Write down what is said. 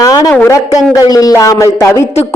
உறக்கங்கள் இல்லாமல் தவித்துக்.